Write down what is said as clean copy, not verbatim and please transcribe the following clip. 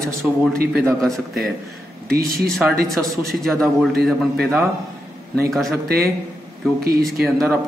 600 volt ही पैदा कर सकते हैं। डीसी 650 से ज़्यादा वोल्टेज अपन पैदा नहीं कर सकते, क्योंकि इसके अंदर।